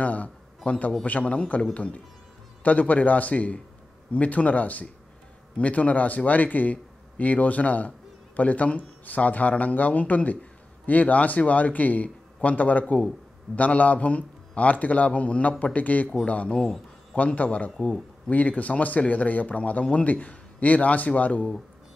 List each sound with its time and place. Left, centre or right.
0.0 s a sound: left
0.7 s speech: left
16.5 s speech: centre
17.1 s speech: left